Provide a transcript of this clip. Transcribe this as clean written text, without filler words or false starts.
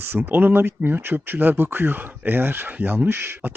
Onunla bitmiyor. Çöpçüler bakıyor. Eğer yanlış